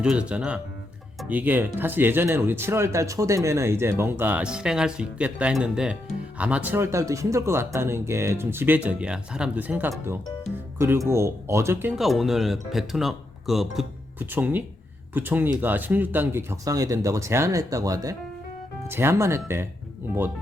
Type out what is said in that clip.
좋아졌잖아. 이게 사실 예전에는 우리 7월달 초 되면은 이제 뭔가 실행할 수 있겠다 했는데 아마 7월달도 힘들 것 같다는 게 좀 지배적이야. 사람들 생각도. 그리고 어저껜가 오늘 베트남 그 부총리가 16단계 격상해야 된다고 제안을 했다고 하대. 제안만 했대. 뭐.